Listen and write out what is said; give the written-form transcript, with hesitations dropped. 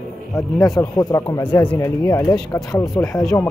هاد الناس الخوت راكم عزازين عليا، علاش كتخلصوا الحاجة وما.